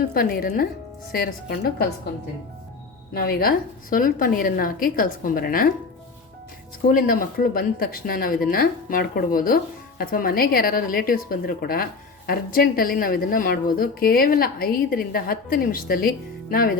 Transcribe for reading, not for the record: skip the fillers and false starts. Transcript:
ಸ್ವಲ್ಪ ನೀರನ್ನು ಸೇರಿಸ್ಕೊಂಡು ಕಲಿಸ್ಕೊತೀನಿ. ನಾವೀಗ ಸ್ವಲ್ಪ ನೀರನ್ನು ಹಾಕಿ ಕಲಿಸ್ಕೊಂಬರೋಣ. ಸ್ಕೂಲಿಂದ ಮಕ್ಕಳು ಬಂದ ತಕ್ಷಣ ನಾವು ಇದನ್ನು ಮಾಡಿಕೊಡ್ಬೋದು, ಅಥವಾ ಮನೆಗೆ ಯಾರು ರಿಲೇಟಿವ್ಸ್ ಬಂದರೂ ಕೂಡ ಅರ್ಜೆಂಟಲ್ಲಿ ನಾವು ಇದನ್ನು ಮಾಡ್ಬೋದು. ಕೇವಲ 5ರಿಂದ 10 ನಿಮಿಷದಲ್ಲಿ ನಾವು.